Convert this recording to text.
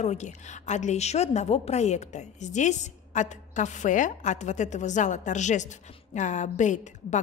Дороги, а для еще одного проекта. Здесь от кафе, от вот этого зала торжеств Бейт.